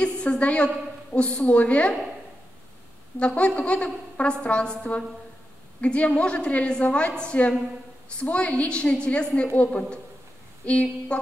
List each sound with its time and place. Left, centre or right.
0.0 s a woman's voice: left
3.2 s a woman's voice: left